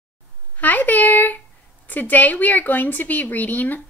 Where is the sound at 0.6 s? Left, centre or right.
Left.